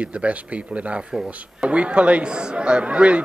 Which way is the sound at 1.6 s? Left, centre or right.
Right.